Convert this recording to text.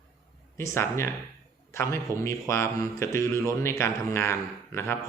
นิสสันเนี่ยทำให้ผมมีความกระตือรือร้นในการทำงานนะครับ